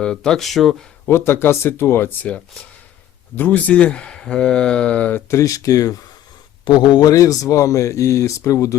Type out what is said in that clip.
Так що от така ситуація. Друзі, трішки поговорив з вами і з приводу.